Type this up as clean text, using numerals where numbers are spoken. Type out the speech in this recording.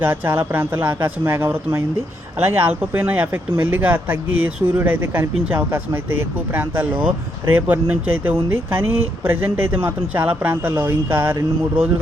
చాలా ప్రాంతాల్లో ఆకాశం మేఘావృతమైంది. అలాగే అల్పపీడన ఎఫెక్ట్ మెల్లిగా తగ్గి సూర్యుడు అయితే కనిపించే అవకాశం అయితే ఎక్కువ ప్రాంతాల్లో రేపటి నుంచి అయితే ఉంది. కానీ ప్రజెంట్ అయితే మాత్రం చాలా ప్రాంతాల్లో ఇంకా 2-3 రోజులు.